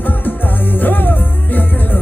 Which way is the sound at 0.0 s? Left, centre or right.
Left.